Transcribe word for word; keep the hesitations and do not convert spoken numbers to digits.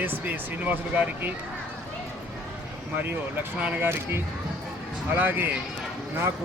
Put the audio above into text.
SV Srinivasulu గారికి మరియు లక్ష్మణ గారికి, అలాగే నాకు.